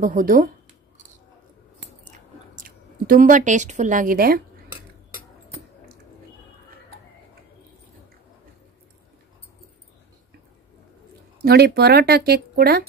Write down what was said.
ಬಹುದು. ತುಂಬ ಟೇಸ್ಟ್ಫುಲ್ ಆಗಿದೆ. ನೋಡಿ, ಪರೋಟ ಕೇಕ್ ಕೂಡ.